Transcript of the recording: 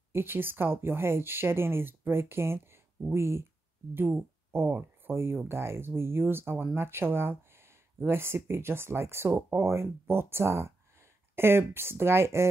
Itchy scalp, your hair is shedding, is breaking. We do all for you guys. We use our natural recipe just like so: oil, butter, herbs, dry herbs.